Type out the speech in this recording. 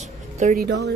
$30.